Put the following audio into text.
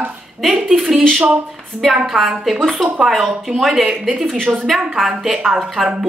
Dentifricio sbiancante, questo qua è ottimo ed è dentifricio sbiancante al carbone.